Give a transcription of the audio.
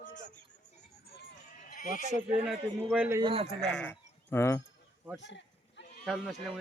WhatsApp येणार, ते मोबाईलला येणार झाले. हां. व्हॉट्सअप चालू नसल्यामुळे.